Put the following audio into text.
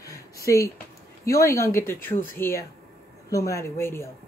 See, you only gonna get the truth here, Illuminati Radio.